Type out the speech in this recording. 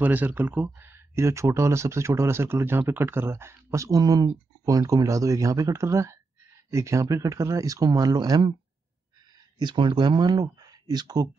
वाले सर्कल को, ये जो छोटा वाला सबसे छोटा वाला सर्कल जहाँ पे कट कर रहा है, बस उन उन पॉइंट को मिला दो। एक यहाँ पे कट कर रहा है, एक यहाँ पे कट कर रहा है, इसको मान लो M, इस पॉइंट को M मान लो, इसको।